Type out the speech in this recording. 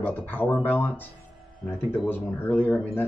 About the power imbalance, and I think there was one earlier. I mean,